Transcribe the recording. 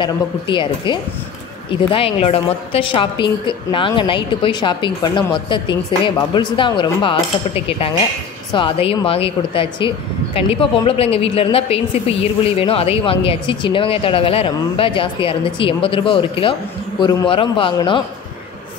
ரொம்ப குட்டியாக இருக்குது. இதுதான் எங்களோட மொத்த ஷாப்பிங்க்கு. நாங்கள் நைட்டு போய் ஷாப்பிங் பண்ண மொத்த திங்ஸுமே பபுள்ஸ் தான் அவங்க ரொம்ப ஆசைப்பட்டு கேட்டாங்க. ஸோ அதையும் வாங்கி கொடுத்தாச்சு. கண்டிப்பாக பொம்பளை பிள்ளைங்க வீட்டில் இருந்தால் பெயின் சிப்பு ஈர்புலி வேணும், அதையும் வாங்கியாச்சு. சின்ன வெங்காயத்தோட விலை ரொம்ப ஜாஸ்தியாக இருந்துச்சு, 80 ரூபா ஒரு கிலோ. ஒரு முறம் வாங்கினோம்.